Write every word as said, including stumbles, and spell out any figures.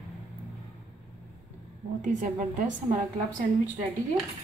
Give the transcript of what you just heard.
बहुत ही ज़बरदस्त हमारा club sandwich ready है।